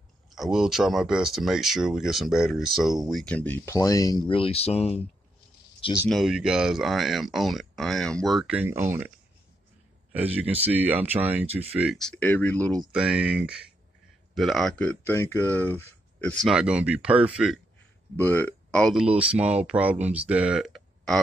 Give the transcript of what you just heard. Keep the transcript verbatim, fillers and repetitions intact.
I will try my best to make sure we get some batteries so we can be playing really soon. Just know, you guys, I am on it. I am working on it. As you can see, I'm trying to fix every little thing that I could think of. It's not gonna be perfect, but all the little small problems that I